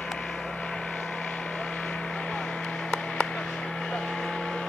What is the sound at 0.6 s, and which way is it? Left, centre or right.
Vehicle, left.